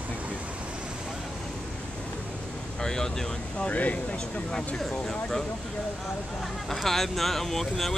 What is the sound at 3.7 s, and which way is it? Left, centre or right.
Speech, left.